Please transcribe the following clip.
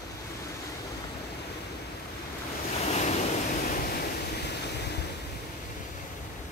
(no speech)